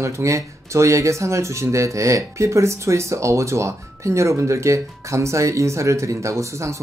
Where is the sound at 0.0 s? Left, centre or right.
Right.